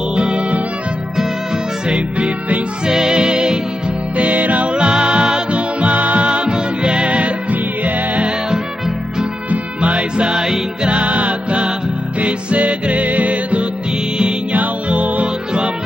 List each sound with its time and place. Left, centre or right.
0.1 s music: right
1.9 s music: right
2.9 s music: centre
4.2 s music: right
4.7 s music: right
9.5 s music: right; by 10.9 s centre
10.9 s music: right